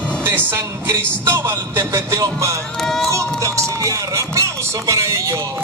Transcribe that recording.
De San Cristóbal Tepeteopan, Junta Auxiliar, aplauso para ellos.